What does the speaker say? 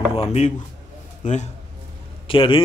Meu amigo, né? Querendo.